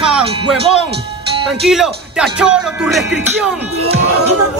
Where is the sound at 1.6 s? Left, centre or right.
Centre.